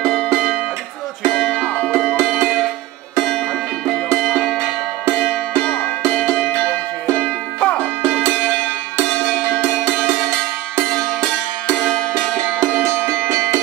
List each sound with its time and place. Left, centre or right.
0.1 s music: centre
4.1 s music: centre
5.6 s music: centre
12.9 s music: centre